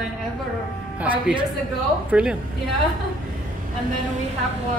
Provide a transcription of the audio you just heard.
Ever 5 years ago. Brilliant. Yeah. And then we have one.